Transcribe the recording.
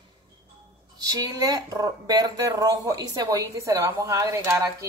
Chile verde, rojo y cebollita, y se le vamos a agregar aquí.